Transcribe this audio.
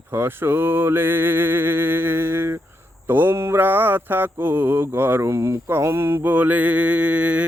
ফসলে, তোমরা থাকো গরম কম্বলে।